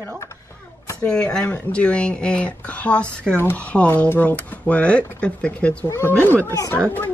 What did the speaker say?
Today I'm doing a Costco haul real quick, if the kids will come in with the stuff.